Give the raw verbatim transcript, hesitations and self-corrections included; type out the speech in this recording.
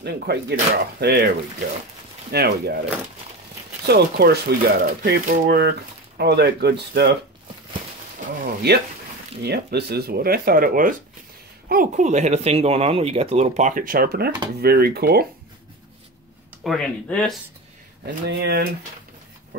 Didn't quite get her off. There we go. Now we got it. So, of course, we got our paperwork, all that good stuff. Oh, yep. Yep, this is what I thought it was. Oh, cool. They had a thing going on where you got the little pocket sharpener. Very cool. We're gonna need this. And then we're